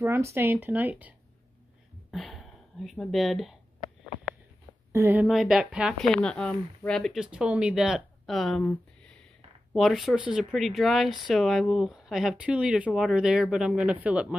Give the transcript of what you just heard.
Where I'm staying tonight. There's my bed and my backpack, and Rabbit just told me that water sources are pretty dry, so I have 2 liters of water there, but I'm going to fill up my